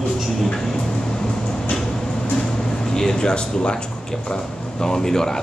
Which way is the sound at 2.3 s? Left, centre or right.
Centre.